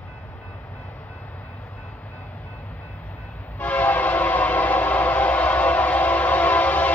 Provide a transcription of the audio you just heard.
(no speech)